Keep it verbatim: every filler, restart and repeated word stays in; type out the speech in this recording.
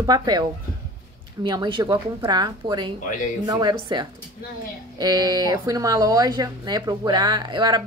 Papel. Minha mãe chegou a comprar, porém Olha aí, não era o certo. É, eu fui numa loja, né, procurar. Eu era